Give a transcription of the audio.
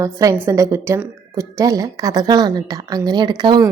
ഫ്രണ്ട്സിന്റെ കുറ്റമല്ല, കഥകളാണ് കേട്ടോ. അങ്ങനെ എടുക്കാവൂ.